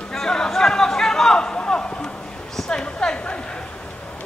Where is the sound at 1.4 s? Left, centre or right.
Centre.